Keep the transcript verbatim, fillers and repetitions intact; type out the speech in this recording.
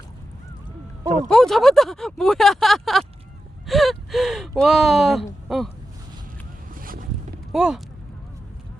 어, 어, 잡았다. 뭐야? 와. 어. 와.